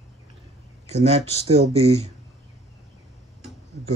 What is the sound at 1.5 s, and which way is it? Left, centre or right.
Speech, right.